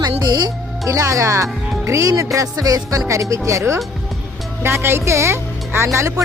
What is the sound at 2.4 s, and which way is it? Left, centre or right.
Speech, right.